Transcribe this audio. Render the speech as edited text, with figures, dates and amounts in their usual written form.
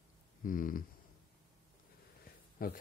Okay.